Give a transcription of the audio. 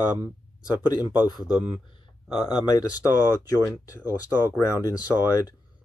So I put it in both of them. I made a star joint or star ground inside.